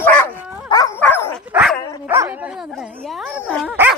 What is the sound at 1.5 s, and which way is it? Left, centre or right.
Dog, centre.